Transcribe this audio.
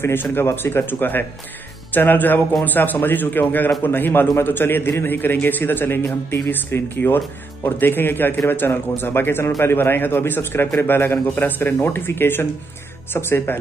Definition का वापसी कर चुका है। चैनल जो है वो कौन सा आप समझ ही चुके होंगे, अगर आपको नहीं मालूम है तो चलिए देरी नहीं करेंगे, सीधा चलेंगे हम टीवी स्क्रीन की ओर और देखेंगे कि आखिर वह चैनल कौन सा। बाकी चैनल पर पहली बार आए हैं तो अभी सब्सक्राइब करें, बेल आइकन को प्रेस करें, नोटिफिकेशन सबसे पहले।